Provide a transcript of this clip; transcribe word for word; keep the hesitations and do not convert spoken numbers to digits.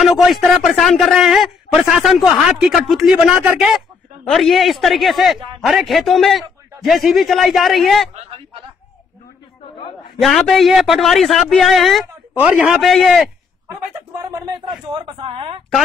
किसानों को इस तरह परेशान कर रहे हैं, प्रशासन को हाथ की कठपुतली बना करके। और ये इस तरीके से हरे खेतों में जे सी बी चलाई जा रही है। यहाँ पे ये पटवारी साहब भी आए हैं और यहाँ पे ये तुम्हारे मन में इतना जोर बसा है।